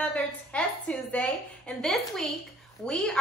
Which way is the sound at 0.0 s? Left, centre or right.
Centre.